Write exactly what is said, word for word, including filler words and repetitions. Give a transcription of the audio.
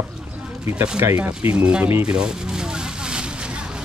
ปิ้งตับไก่ครับปิ้งหมูก็มีพี่น้อง